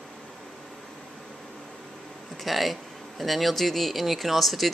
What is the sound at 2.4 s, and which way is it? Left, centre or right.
Speech, centre.